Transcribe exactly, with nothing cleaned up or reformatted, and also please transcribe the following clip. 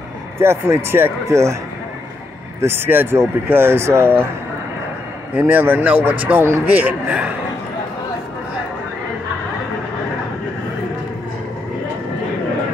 Definitely check the, the schedule because uh, you never know what you're gonna get.